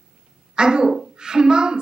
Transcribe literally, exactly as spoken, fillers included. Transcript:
아주 한마음.